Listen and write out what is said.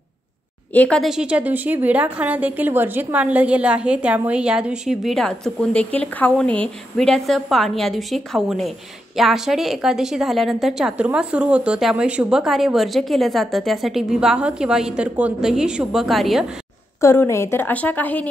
एकादशीच्या दिवशी विडा खाणं देखील वर्जित मानलं गेलं आहे, त्यामुळे या दिवशी विडा चुकून देखील खाऊ नये, विड्याचं पान या दिवशी खाऊ नये. या आषाढी एकादशी झाल्यानंतर चातुर्मास सुरू होतो, त्यामुळे शुभ कार्य वर्ज्य केलं जातं. त्यासाठी विवाह किंवा इतर कोणतंही शुभ कार्य करू नये. तर अशा काही